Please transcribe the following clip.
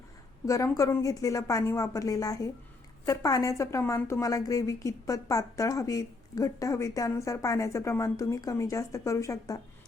गरम करून घेतलेलं पाणी वापरलेलं आहे. तर पाण्याचं प्रमाण तुम्हाला ग्रेव्ही कितपत पातळ हवी, घट्ट हवी त्यानुसार पाण्याचं प्रमाण तुम्ही कमी जास्त करू शकता.